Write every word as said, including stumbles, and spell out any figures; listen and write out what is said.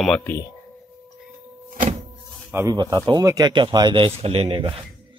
आती है। अभी बताता हूँ मैं क्या क्या फ़ायदा है इसका लेने का।